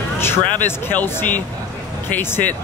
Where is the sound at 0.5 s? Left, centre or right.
Left.